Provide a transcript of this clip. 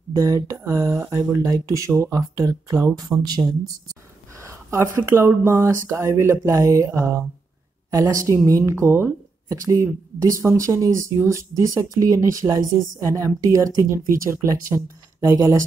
That I would like to show after cloud functions. After cloud mask, I will apply LST mean call. Actually, this function is used, this actually initializes an empty Earth Engine feature collection like